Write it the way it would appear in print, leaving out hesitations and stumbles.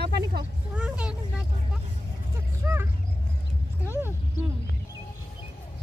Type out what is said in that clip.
পানি খাও।